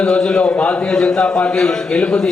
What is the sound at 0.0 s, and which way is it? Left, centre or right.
A man's voice, centre.